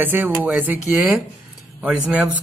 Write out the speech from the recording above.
ऐसे वो ऐसे किए और इसमें अब।